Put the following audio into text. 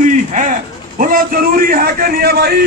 है। बोलो जरूरी है कि नहीं है भाई?